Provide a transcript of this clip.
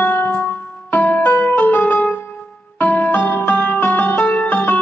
(no speech)